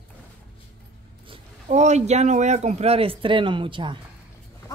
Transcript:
Hoy ya no voy a comprar estreno, mucha.